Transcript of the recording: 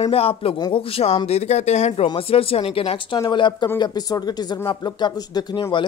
में आप लोगों को खुश आमदीद कहते हैं। ड्रामा सीरियल यानी कि नेक्स्ट आने वाले अपकमिंग एपिसोड के टीजर में आप लोग क्या कुछ देखने वाले।